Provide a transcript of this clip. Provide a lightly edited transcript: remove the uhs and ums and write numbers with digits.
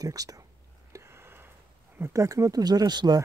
Текстов. Вот так она тут заросла.